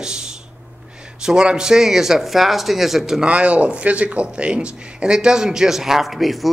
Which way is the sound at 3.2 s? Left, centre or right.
Right.